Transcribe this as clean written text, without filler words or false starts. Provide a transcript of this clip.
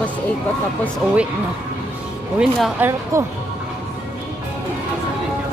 Tapos ikot, tapos uwi na. Uwi na ako.